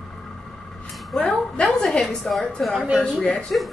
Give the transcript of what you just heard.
Well, that was a heavy start to our first reaction.